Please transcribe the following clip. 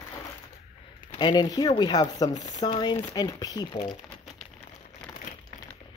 And in here we have some signs and people.